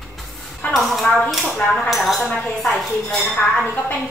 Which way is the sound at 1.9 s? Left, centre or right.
Centre.